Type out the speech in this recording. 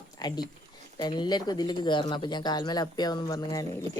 അടി. എല്ലാവർക്കും ഇതിലേക്ക് കയറണം. അപ്പം ഞാൻ കാൽമേൽ അപ്പിയാവെന്ന് പറഞ്ഞ് ഞാൻ ഇതിൽ.